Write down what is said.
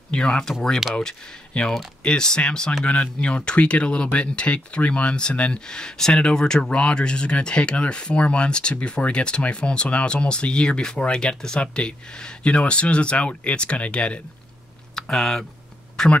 You don't have to worry about, you know, is Samsung going to, you know, tweak it a little bit and take 3 months and then send it over to Rogers, who's going to take another 4 months to before it gets to my phone. So now it's almost a year before I get this update. You know, as soon as it's out, it's going to get it. Pretty much.